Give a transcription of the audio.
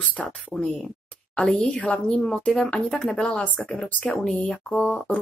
Zůstat v Unii. Ale jejich hlavním motivem ani tak nebyla láska k Evropské unii, jako